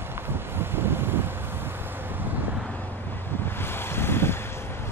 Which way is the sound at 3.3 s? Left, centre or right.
Left.